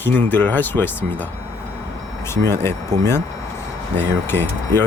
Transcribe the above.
기능들을 할 수가 있습니다. 보시면 앱 보면 네, 이렇게.